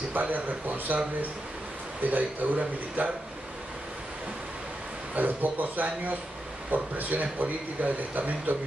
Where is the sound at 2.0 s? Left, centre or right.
Right.